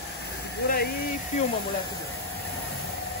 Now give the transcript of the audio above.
Segura aí e filma, moleque bom.